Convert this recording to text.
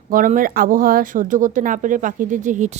গরমের আবহাওয়া সহ্য করতে না পেরে পাখিদের যে হিট।